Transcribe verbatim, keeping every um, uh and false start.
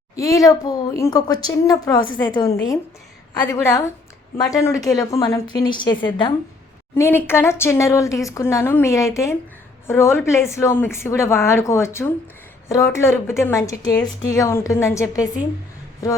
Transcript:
ఈలోపు ఇంకొక చిన్న ప్రాసెస్ అయితే ఉంది, అది కూడా మటన్ ఉడికేలోపు మనం ఫినిష్ చేసేద్దాం. నేను ఇక్కడ చిన్న రోల్ తీసుకున్నాను, మీరైతే రోల్ ప్లేస్లో మిక్సీ కూడా వాడుకోవచ్చు. రోట్లో రుబ్బితే మంచి టేస్టీగా ఉంటుందని చెప్పేసి.